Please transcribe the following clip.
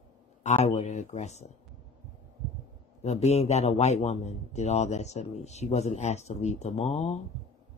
I were the aggressor. But being that a white woman did all that to me, she wasn't asked to leave the mall.